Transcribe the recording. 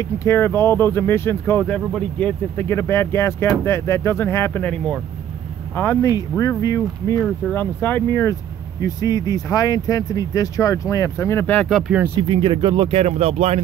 Taking care of all those emissions codes everybody gets if they get a bad gas cap. That doesn't happen anymore. On the rear view mirrors, or on the side mirrors, you see these high intensity discharge lamps. I'm going to back up here and see if you can get a good look at them without blinding.